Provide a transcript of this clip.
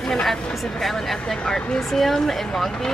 Him at the Pacific Island Ethnic Art Museum in Long Beach.